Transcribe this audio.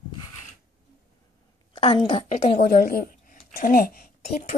아니다. 일단 이거 열기 전에 테이프.